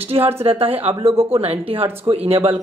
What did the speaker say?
60 hertz रहता है, आप लोगों को 90 हर्ट्ज को इनेबल।